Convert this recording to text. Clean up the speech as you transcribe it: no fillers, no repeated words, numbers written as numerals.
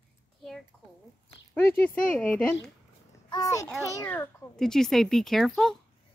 Careful. What did you say, Aiden? I said careful. Did you say be careful?